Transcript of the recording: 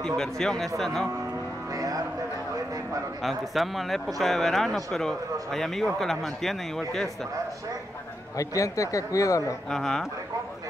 Inversión, esta no. Aunque estamos en la época de verano, pero hay amigos que las mantienen igual que esta. Hay gente que cuídalo. Ajá.